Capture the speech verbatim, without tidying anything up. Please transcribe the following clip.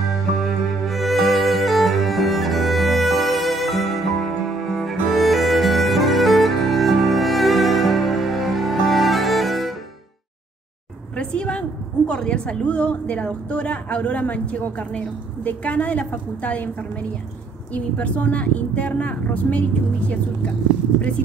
Reciban un cordial saludo de la doctora Aurora Manchego Carnero, decana de la Facultad de Enfermería, y mi persona interna Rosemary Chumbigia Zulca, presidenta.